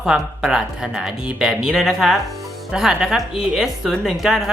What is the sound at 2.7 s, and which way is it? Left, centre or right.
A woman's voice, centre.